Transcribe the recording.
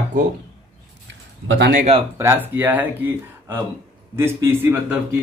आपको बताने का प्रयास किया है कि this PC मतलब कि।